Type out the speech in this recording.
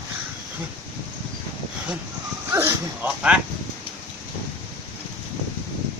ออกไป